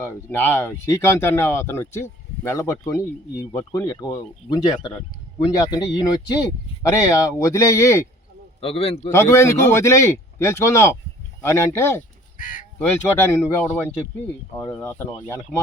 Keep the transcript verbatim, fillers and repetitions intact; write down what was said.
నా శ్రీకాంత్ అన్న అతను వచ్చి మెళ్ళ పట్టుకొని ఈ పట్టుకొని ఎటు గుంజేస్తున్నాడు. గుంజేస్తుంటే ఈయన వచ్చి, అరే ఆ, వదిలేయి, తగువేందుకు, వదిలేయి, తేల్చుకుందాం అని అంటే, తేల్చుకోవటానికి నువ్వెవడు అని చెప్పి అతను వెనక.